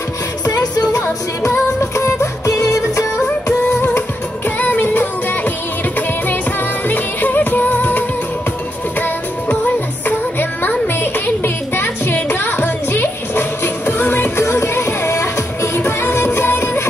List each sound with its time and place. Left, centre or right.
0.5 s music: left
1.5 s music: left
2.0 s music: left
4.6 s music: left
6.9 s music: left
10.6 s music: left